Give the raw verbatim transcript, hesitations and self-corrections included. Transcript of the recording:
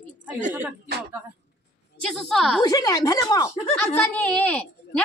其实说，不是来拍的嘛。啊，真的。